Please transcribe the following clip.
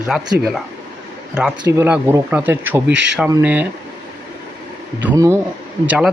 রাত্রিবেলা গোরখনাথের ছবির সামনে ধুনো জ্বালাতে।